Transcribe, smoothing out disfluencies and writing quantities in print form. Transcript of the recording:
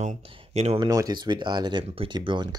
You know, I notice with all of them pretty brown.